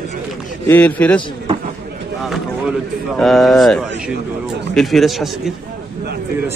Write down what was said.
I lfiras? I lfiras cḥal teggid?